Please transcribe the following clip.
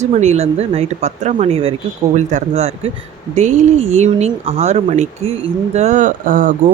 மணிலேருந்து நைட்டு 10:30 மணி வரைக்கும் கோவில் திறந்ததாக இருக்குது. டெய்லி ஈவினிங் 6 மணிக்கு இந்த.